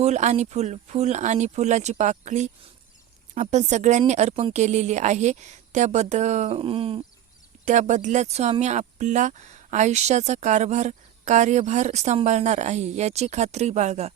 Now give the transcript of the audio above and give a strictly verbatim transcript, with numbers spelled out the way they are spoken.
फूल आणि फूल फूल आणि फुलाची पाकळी आपण सगळ्यांनी अर्पण केलेली आहे. त्या बद त्या बदल्यात स्वामी आपला आयुष्याचा कारभार कार्यभार सांभाळणार आहे याची खात्री बाळगा.